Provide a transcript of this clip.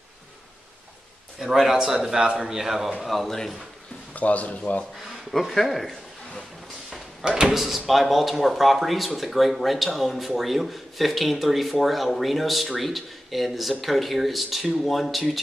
And right outside the bathroom, you have a linen closet as well. Okay. All right, well, this is by Baltimore Properties with a great rent to own for you, 1534 El Reno Street, and the zip code here is 212.